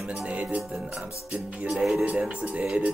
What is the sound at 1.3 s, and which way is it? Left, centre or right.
Music, centre.